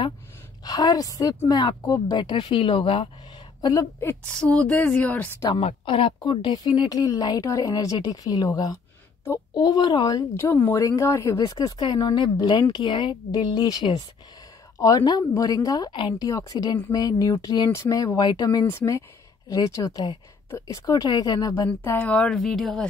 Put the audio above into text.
हर SIP में आपको better feel होगा, मतलब it soothes your stomach और आपको डेफिनेटली लाइट और एनर्जेटिक फील होगा। तो ओवरऑल जो मोरिंगा और हिबिस्कस का इन्होंने ब्लेंड किया है, डिलीशियस। और ना मोरिंगा एंटीऑक्सीडेंट में, न्यूट्रिएंट्स में, विटामिन्स में रिच होता है, तो इसको ट्राई करना बनता है। और वीडियो।